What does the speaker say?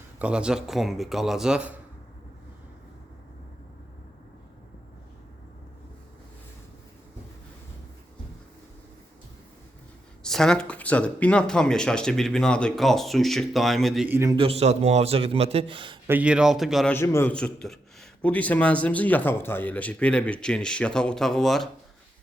Qalacaq, kombi qalacaq. Sənəd kupçadır. Bina tam yaşayışlı bir binadır. Qaz, su, işıq daimidir. 24 saat mühafizə xidməti və yeraltı qarajı mövcuddur. Burada isə mənzilimizin yataq otağı yerləşir. Belə bir geniş yataq otağı var.